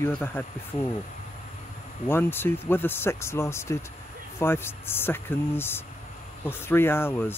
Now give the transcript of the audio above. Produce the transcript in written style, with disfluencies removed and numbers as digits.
You ever had before? 1, 2, whether sex lasted 5 seconds or 3 hours.